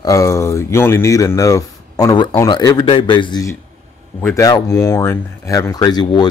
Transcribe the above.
You only need enough on a everyday basis without warring, having crazy wars.